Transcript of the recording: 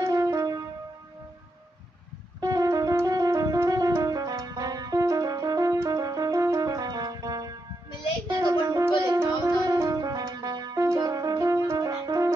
મેં લઈશ ને તો પણ મોટો લઈશ, આવો નાનો.